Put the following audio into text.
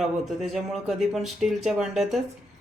होतं. त्याच्यामुळं कधी पण स्टीलच्या भांड्यातच.